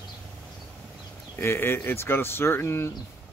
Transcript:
It's got a certain